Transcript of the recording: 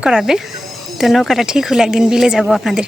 করাবে। তো নৌকাটা ঠিক হলে একদিন বিলে যাব আপনাদের।